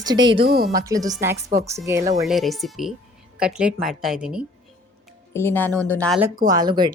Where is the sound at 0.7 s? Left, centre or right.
Centre.